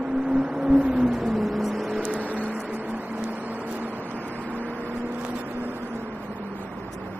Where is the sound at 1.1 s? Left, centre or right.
Centre.